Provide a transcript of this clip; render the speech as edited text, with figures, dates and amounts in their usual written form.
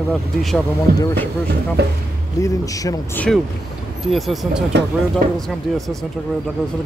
About the D Shop and One Direction First.com, leading Channel 2, DSSN 10 Talk Radio.com, DSSN Talk Radio.com.